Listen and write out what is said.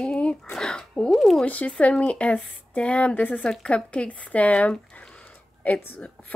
Ooh, she sent me a stamp. This is a cupcake stamp. It's